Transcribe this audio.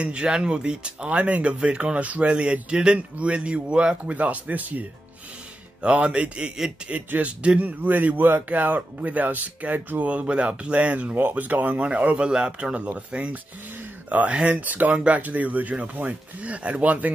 In general, the timing of VidCon Australia didn't really work with us this year. It just didn't really work out with our schedule, with our plans, and what was going on. It overlapped on a lot of things. Hence, going back to the original point. And one thing